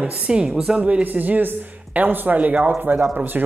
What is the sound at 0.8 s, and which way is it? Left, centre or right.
Speech, right.